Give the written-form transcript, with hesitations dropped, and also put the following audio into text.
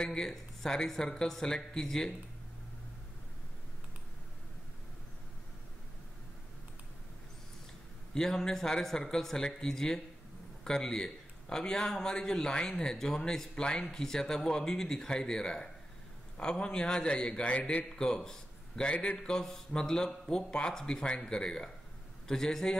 करेंगे, सारी circle select कीजिए। ये हमने सारे सर्कल सेलेक्ट कीजिए कर लिए। अब यहाँ हमारी जो लाइन है, जो हमने स्प्लाइन खींचा था, वो अभी भी दिखाई दे रहा है। अब हम यहाँ जाइए guided curves. Guided curves मतलब वो पाथ डिफाइन करेगा। तो जैसे ही